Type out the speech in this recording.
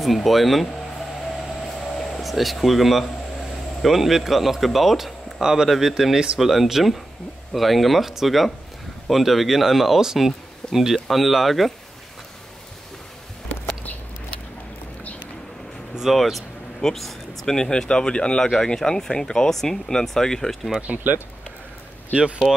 Bäumen. Das ist echt cool gemacht. Hier unten wird gerade noch gebaut, aber da wird demnächst wohl ein Gym reingemacht sogar. Und ja, wir gehen einmal außen um die Anlage. So, jetzt, ups, jetzt bin ich nicht da, wo die Anlage eigentlich anfängt, draußen. Und dann zeige ich euch die mal komplett. Hier vorne.